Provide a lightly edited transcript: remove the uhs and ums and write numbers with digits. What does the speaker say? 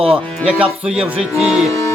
яка псує в житті.